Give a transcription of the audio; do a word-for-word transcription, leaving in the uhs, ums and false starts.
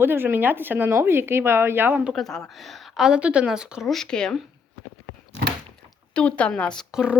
Буде вже мінятися на новий, який я вам показала. Але тут у нас кружки. Тут у нас кружки.